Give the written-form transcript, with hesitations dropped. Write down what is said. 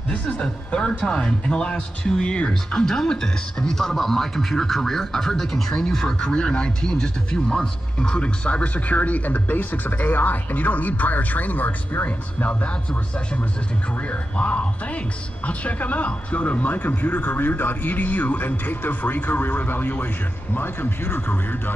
This is the third time in the last 2 years. I'm done with this. Have you thought about My Computer Career? I've heard they can train you for a career in IT in just a few months, including cybersecurity and the basics of AI. And you don't need prior training or experience. Now that's a recession-resistant career. Wow, thanks. I'll check them out. Go to mycomputercareer.edu and take the free career evaluation. Mycomputercareer.